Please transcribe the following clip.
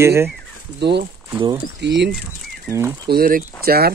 ये है. दो. दो. तीन. उधर एक, चार.